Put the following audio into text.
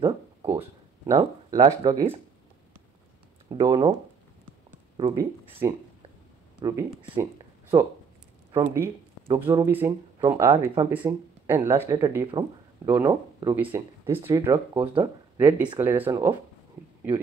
The cause. Now last drug is daunorubicin. So from D doxorubicin, from R rifampicin, and last letter D from daunorubicin. These three drugs cause the red discoloration of urine.